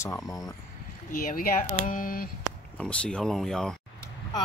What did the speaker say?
Something on it. Yeah, we got I'm gonna see. Hold on, y'all.